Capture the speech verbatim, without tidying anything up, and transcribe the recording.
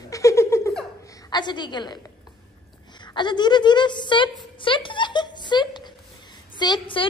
अच्छा ठीक है, ले ले। अच्छा धीरे धीरे, sit sit sit sit sit.